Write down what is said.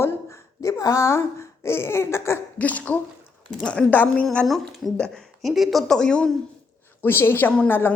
Di ba? Eh, Diyos ko, ang daming ano, hindi totoo yun. Konsensya mo na lang.